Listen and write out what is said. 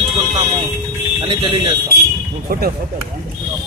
అని తెలియజేస్తాం. ఫోటో.